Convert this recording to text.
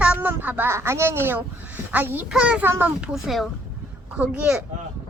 한번 봐봐. 아니요. 아, 2편에서 한번 보세요. 거기에.